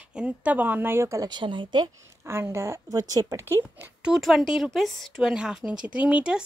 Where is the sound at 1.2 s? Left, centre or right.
Right.